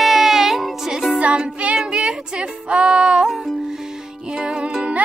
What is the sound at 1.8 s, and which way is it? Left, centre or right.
Speech, right.